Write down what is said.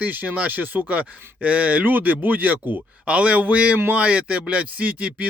наші, сука, люди будь-яку. Але ви маєте, блядь, всі ті.